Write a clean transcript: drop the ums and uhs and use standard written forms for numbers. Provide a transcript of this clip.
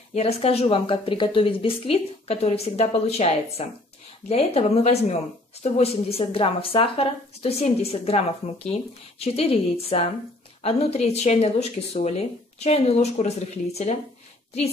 Я расскажу вам, как приготовить бисквит, который всегда получается. Для этого мы возьмем 180 граммов сахара, 170 граммов муки, 4 яйца, 1 треть чайной ложки соли, чайную ложку разрыхлителя, 3